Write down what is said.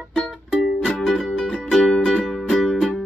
(no speech)